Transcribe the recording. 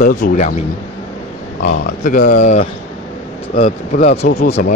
得主2名，啊，这个不知道抽出什么。